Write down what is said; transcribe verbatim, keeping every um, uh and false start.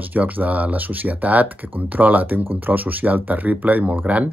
Llocs de la societat, que controla, té un control social terrible i molt gran.